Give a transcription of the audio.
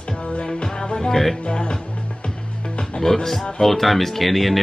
Okay. Books. Whole time is candy in there.